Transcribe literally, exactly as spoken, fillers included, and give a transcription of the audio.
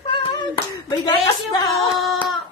May gatas na!